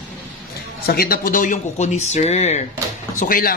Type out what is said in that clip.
Sakit na po daw yung kuko ni sir. So, kailangan